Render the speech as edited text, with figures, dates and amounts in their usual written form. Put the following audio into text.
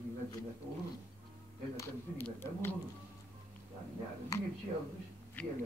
Nimet cennette olur mu? Cennette bütün nimetler bulunur. Yani ne biri bir şey yazmış, diğerleri.